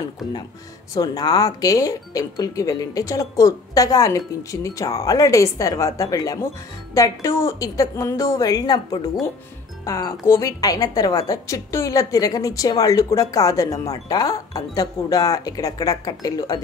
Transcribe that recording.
అనుకున్నాం. సో నాకే టెంపుల్కి వెళ్ళింటే చాలా కొత్తగా అనిపించింది. చాలా డేస్ తర్వాత వెళ్ళాము. దట్ ఇంతకుముందు వెళ్ళినప్పుడు కోవిడ్ అయిన తర్వాత చుట్టూ ఇలా తిరగనిచ్చే వాళ్ళు కూడా కాదన్నమాట. అంతా కూడా ఎక్కడెక్కడ కట్టెలు అది.